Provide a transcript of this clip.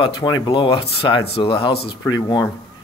About 20 below outside, so the house is pretty warm.